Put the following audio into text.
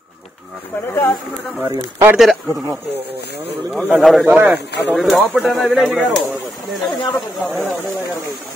അടുത്തരാം.